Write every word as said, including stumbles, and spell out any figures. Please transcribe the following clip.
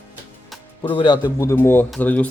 Перевіряти будемо з.